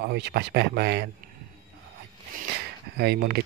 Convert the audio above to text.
ឲ្យច្បាស់ច្បាស់បាទ។ ហើយមុនគេ